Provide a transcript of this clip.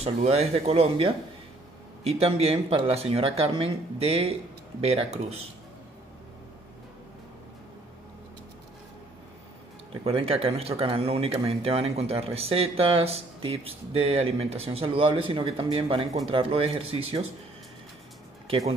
Saluda desde Colombia, y también para la señora Carmen de Veracruz. Recuerden que acá en nuestro canal no únicamente van a encontrar recetas, tips de alimentación saludable, sino que también van a encontrar los ejercicios que